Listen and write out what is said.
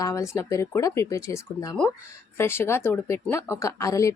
కావాల్సిన పెరుగు కూడా ప్రిపేర్ చేసుకుందాము. ఫ్రెష్గా తోడుపెట్టిన ఒక అర లీటర్.